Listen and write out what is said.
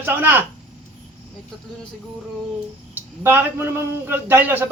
Taon na? May tatlo na siguro. Bakit mo naman dahil lang sa